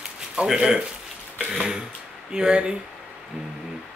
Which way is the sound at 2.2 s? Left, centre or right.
Centre.